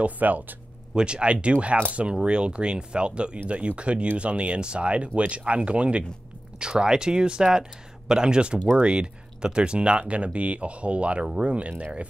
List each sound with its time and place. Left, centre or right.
0.0 s speech: right
0.9 s speech: right